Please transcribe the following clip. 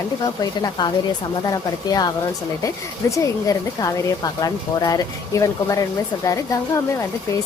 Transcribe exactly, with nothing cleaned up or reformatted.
கண்டிப்பாக போயிட்டு நான் காவேரியை சமாதானப்படுத்தியே ஆகணும்னு சொல்லிட்டு விஜய் இங்கேருந்து காவேரியை பார்க்கலான்னு போறாரு. ஈவன் குமரனுமே சொல்றாரு, கங்காவுமே வந்து பேசி.